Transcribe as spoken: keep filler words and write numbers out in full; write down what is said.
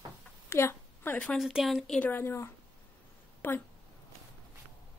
Yeah, might be friends with Dan either anymore. Bye.